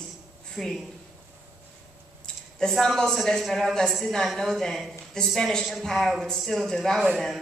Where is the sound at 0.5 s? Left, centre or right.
Centre.